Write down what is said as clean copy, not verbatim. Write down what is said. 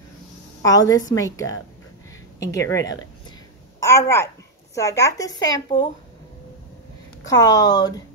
All this makeup and get rid of it. All right, so I got this sample called